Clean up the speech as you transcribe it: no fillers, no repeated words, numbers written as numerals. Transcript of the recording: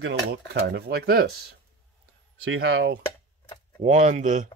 Going to look kind of like this. See how, one, the